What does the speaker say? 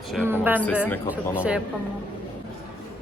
Şey yapamam, Ben de sesine çok şey katlanamam. yapamam.